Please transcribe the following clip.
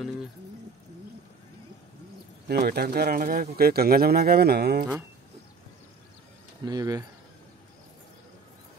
नहीं। वही टंका राणा का कोई गंगा जमुना का भी ना। हाँ? नहीं बे।